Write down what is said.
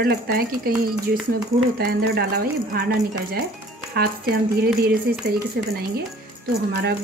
लगता है कि कहीं जो इसमें गुड़ होता है अंदर डाला हुआ ये बाहर ना निकल जाए। हाथ से हम धीरे धीरे से इस तरीके से बनाएंगे तो हमारा।